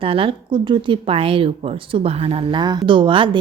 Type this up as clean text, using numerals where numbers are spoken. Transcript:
তাআলার কুদরতি পায়ের উপর। সুবহানাল্লাহ। দোয়া।